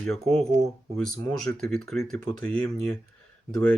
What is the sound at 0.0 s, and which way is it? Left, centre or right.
Speech, centre.